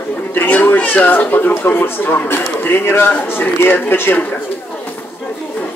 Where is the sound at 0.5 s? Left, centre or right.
Left.